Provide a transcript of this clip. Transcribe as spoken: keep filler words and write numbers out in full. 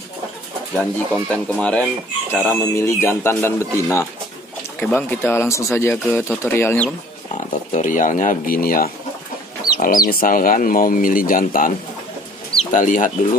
Janji konten kemarin, cara memilih jantan dan betina. Oke bang, kita langsung saja ke tutorialnya bang. Nah, tutorialnya begini ya. Kalau misalkan mau memilih jantan, kita lihat dulu.